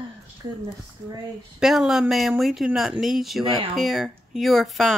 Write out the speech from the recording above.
Goodness gracious. Bella, ma'am, we do not need you up here. You're fine.